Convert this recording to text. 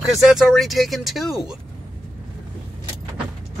Because that's already taken too.